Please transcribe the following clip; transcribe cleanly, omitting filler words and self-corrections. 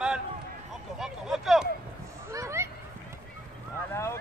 Mal. Encore, encore, encore. Voilà.